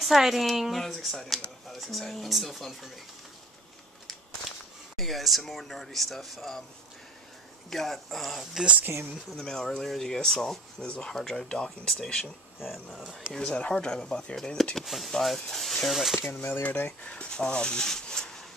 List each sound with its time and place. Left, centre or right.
0.0 s speech: centre
4.1 s speech: centre
7.7 s speech: centre
9.3 s speech: centre
12.5 s speech: centre
16.6 s speech: left
17.0 s speech: left